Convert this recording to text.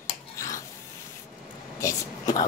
This.